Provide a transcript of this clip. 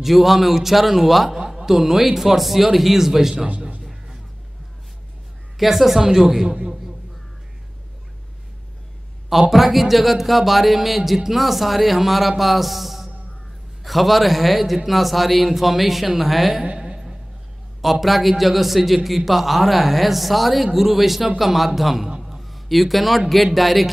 जिह्वा में उच्चारण हुआ तो know it for sure he is Vaishnava. कैसे समझोगे? अपराकृत जगत का बारे में जितना सारे हमारा पास खबर है, जितना सारी इंफॉर्मेशन है, अपराकृत जगत से जो कृपा आ रहा है, सारे गुरु वैष्णव का माध्यम। You cannot get directly.